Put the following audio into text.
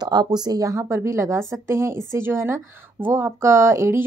तो आप उसे यहाँ पर भी लगा सकते हैं। इससे जो है ना वो आपका एड़ी।